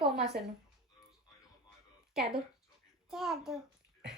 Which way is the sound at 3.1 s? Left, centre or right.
Centre.